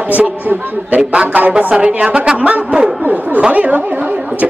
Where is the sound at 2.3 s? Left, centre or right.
Right.